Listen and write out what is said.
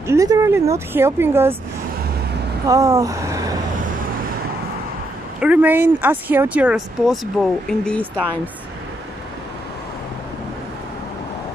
Literally not helping us remain as healthier as possible in these times.